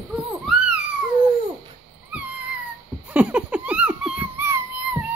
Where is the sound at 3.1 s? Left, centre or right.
Centre.